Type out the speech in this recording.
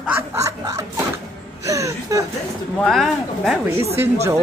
Moi, ben oui, c'est une joke.